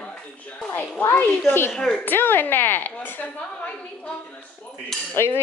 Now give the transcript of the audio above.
Like, why you keep doing that? Well, Stefan like meatloaf. Is